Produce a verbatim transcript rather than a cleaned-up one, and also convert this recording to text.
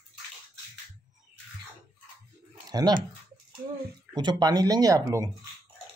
है ना? पूछो पानी लेंगे आप लोग?